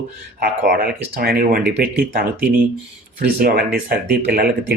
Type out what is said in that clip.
ఆ కోడలకి ఇష్టమైనవి వండి పెట్టి తను తిని ఫ్రిడ్జ్లో అవన్నీ సర్ది పిల్లలకి తిండి.